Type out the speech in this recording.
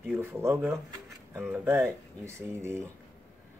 Beautiful logo. And on the back, you see the